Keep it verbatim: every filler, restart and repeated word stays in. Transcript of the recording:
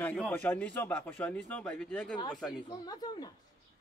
خوشحال نیستم، با خوشحال نیستم، با دیگه خوشحال نیستم.